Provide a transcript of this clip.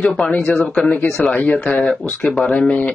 जो पानी जज़्ब करने की सलाहियत है उसके बारे में।